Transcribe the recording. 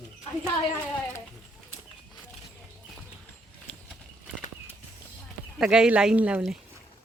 सगळ्या लाईन लावले.